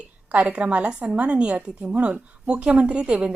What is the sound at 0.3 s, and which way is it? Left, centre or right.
A woman's voice, right.